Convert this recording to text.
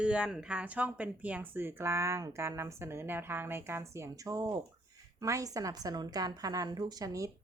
อนทางช่องเป็นเพียงสื่อกลาง การนำเสนอแนวทางในการเสี่ยงโชค ไม่สนับสนุนการพนันทุกชนิด